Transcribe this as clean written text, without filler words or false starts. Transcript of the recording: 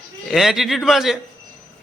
એ એટીટ્યુડમાં છે.